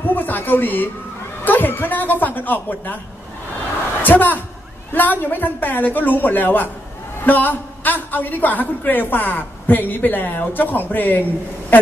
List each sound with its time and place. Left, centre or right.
0.0 s a woman's voice: left
4.0 s a woman's voice: left